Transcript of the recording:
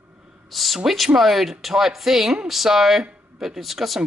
switch mode type thing, so, but it's got some